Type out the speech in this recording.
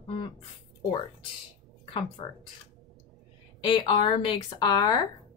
Ort, comfort. AR makes R.